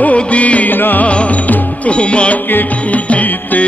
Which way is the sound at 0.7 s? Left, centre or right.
Left.